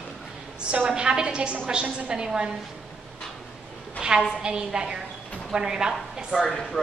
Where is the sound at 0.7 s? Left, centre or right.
Right.